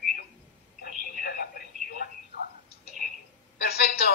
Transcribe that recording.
Proceder a la aprehensión. Perfecto.